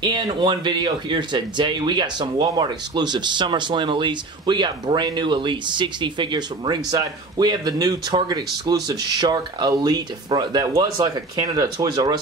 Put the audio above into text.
In one video here today. We got some Walmart exclusive SummerSlam Elites. We got brand new Elite 60 figures from Ringside. We have the new Target exclusive Shark Elite that was like a Canada Toys R Us.